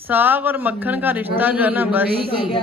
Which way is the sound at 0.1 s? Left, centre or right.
Centre.